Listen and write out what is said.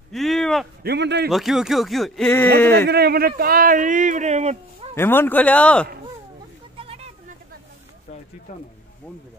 ल के हो के हो के हो? ए हेमन्त कहिले आयो?